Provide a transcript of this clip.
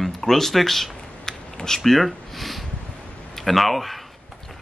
Grill sticks or spear. And now